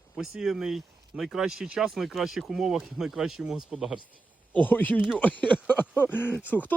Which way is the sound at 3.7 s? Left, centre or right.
Centre.